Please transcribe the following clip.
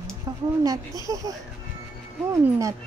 Pakunat. Kunat.